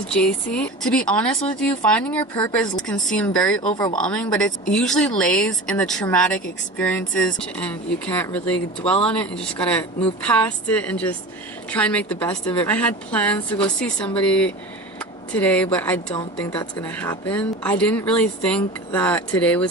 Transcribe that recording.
Jaycey. To be honest with you, finding your purpose can seem very overwhelming, but it usually lays in the traumatic experiences and you can't really dwell on it. You just gotta move past it and just try and make the best of it. I had plans to go see somebody today, but I don't think that's gonna happen. I didn't really think that today was